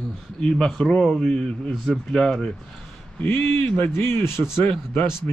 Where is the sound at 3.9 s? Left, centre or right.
Left.